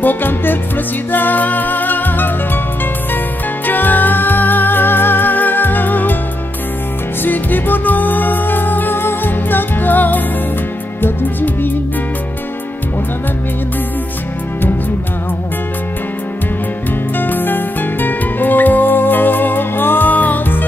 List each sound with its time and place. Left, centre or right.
0.0 s music: left
3.6 s music: left
7.2 s music: left
17.2 s music: left